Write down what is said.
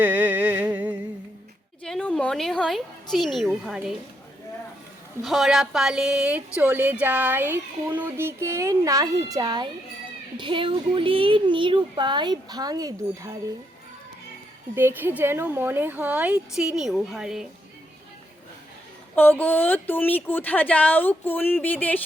যেন মনে হয় চিনি উহারে। ভরা পালে চলে যায়, কোনো দিকে নাহি চায়, ঢেউগুলি নিরুপায় ভাঙে দুধারে। দেখে যেন মনে হয় চিনি উহারে। ওগো তুমি কোথা যাও, কোন বিদেশে?